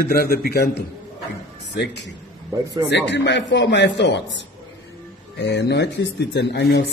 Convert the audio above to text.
Drive the Picanto. Exactly. Exactly my thoughts. No, at least it's an annual.